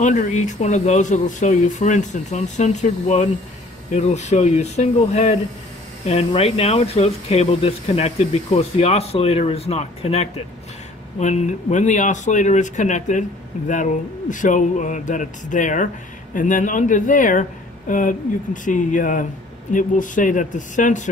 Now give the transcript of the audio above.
Under each one of those, it'll show you, for instance, on censored 1, it'll show you single head, and right now it shows cable disconnected because the oscillator is not connected. When the oscillator is connected, that'll show that it's there. And then under there, you can see it will say that the